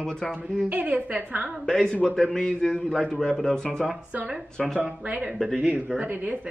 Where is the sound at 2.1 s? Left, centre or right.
Centre.